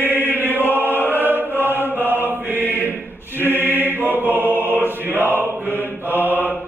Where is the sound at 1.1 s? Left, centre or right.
Right.